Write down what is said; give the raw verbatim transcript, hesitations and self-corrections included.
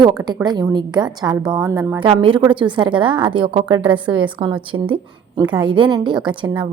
ఒకటి కూడా యూనిక్గా చాలా బాగుందన్నమాట. మీరు కూడా చూసారు కదా, అది ఒక్కొక్క డ్రెస్ వేసుకొని వచ్చింది. ఇంకా ఇదేనండి ఒక చిన్న.